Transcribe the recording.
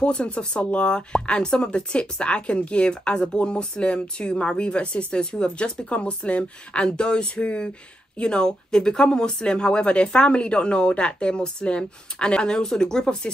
Importance of Salah and some of the tips that I can give as a born Muslim to my revert sisters who have just become Muslim and those who, you know, they've become a Muslim, however, their family don't know that they're Muslim, and then also the group of sisters.